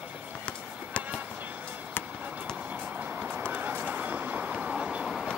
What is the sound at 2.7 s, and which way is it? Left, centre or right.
Vehicle, right.